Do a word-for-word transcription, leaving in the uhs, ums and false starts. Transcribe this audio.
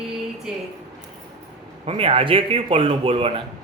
જય. મમ્મી, આજે કયું પલનું બોલવાના?